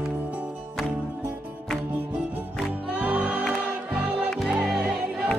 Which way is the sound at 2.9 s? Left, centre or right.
Centre.